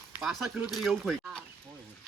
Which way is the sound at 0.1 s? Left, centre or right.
Centre.